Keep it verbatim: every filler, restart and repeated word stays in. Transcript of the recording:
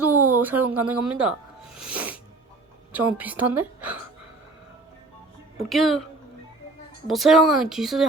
도 사용 가능합니다. 저랑 비슷한데? 뭐, 끼, 뭐 사용하는 기술의.